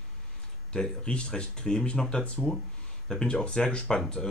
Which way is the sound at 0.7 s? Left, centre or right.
Centre.